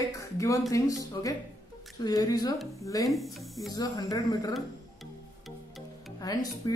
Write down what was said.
Given things, okay. So here is a length is a 100 meter and speed.